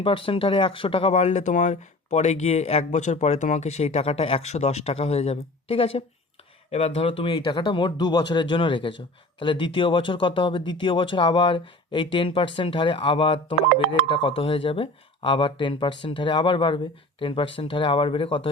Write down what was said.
Percent হারে 100 টাকা বাড়লে তোমার পরে গিয়ে এক বছর পরে তোমাকে সেই টাকাটা 110 টাকা হয়ে যাবে, ঠিক আছে? এবার ধরো তুমি এই টাকাটা মোট 2 বছরের জন্য রেখেছো, তাহলে দ্বিতীয় বছর কত হবে? দ্বিতীয় বছর আবার এই 10% হারে আবার তোমার বেড়ে এটা কত হয়ে যাবে? আবার 10% হারে আবার বাড়বে, 10% হারে আবার বেড়ে কত?